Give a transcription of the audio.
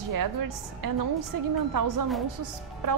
De AdWords é não segmentar os anúncios para